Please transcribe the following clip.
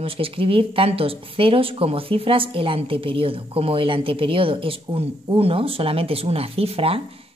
Tenemos que escribir tantos ceros como cifras el anteperiodo. Como el anteperiodo es un 1, solamente es una cifra,